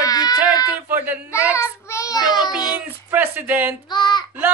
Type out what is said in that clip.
Duterte for the next Philippines president.